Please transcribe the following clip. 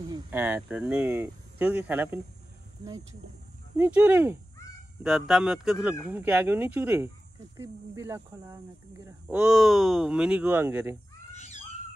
हाँ, तो नहीं चूर के खाना पीना? नहीं चूरे। नहीं चूरे? दादा, मैं ओतके धुला घूम के आ गए, नहीं चूरे। कति बिला खोला गिरा। ओ, मिनी गोवा गे रे।